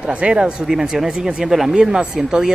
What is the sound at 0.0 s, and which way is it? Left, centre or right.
Speech, right.